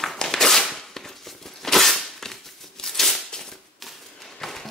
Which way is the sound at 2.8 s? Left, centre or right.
Centre.